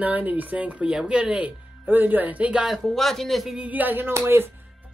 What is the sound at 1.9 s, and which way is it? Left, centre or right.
Speech, right.